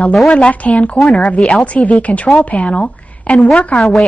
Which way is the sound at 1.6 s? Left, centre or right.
Left.